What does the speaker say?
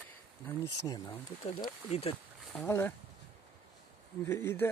No nic nie ma. Mówię, to idę, ale mówię, idę.